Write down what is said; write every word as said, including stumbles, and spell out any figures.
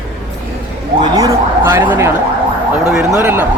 വലിയൊരു കാര്യം തന്നെയാണ്. അവിടെ വരുന്നവരെല്ലാം.